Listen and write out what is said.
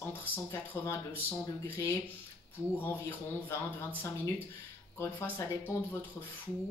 Entre 180 et 200 degrés pour environ 20-25 minutes. Encore une fois, ça dépend de votre four.